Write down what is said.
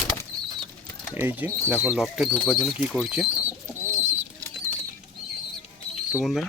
এই যে দেখো লফটে ঢোকবার জন্য কি করছে। তো বন্ধুরা।